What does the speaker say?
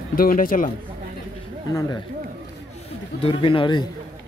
Do undai chalam. Nonde. Durbin ari.